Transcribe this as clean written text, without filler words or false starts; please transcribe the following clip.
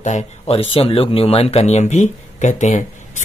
है और इसे हम लोग न्यूमैन का नियम भी कहते हैं।